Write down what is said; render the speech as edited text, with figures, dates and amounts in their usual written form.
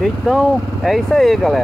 Então é isso aí, galera.